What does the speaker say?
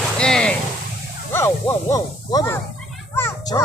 Wow, wow, wow, wow.